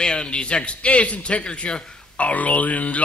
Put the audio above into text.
Wären déi 6 Geessentéckelcher a lo sinn.